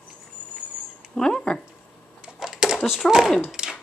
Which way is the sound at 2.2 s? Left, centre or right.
Centre.